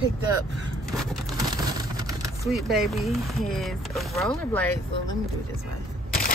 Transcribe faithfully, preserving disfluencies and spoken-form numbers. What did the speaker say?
Picked up Sweet Baby his rollerblades. So let me do this one.